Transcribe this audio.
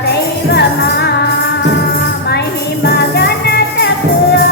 దైవమా, మహిమ ఘనతకు.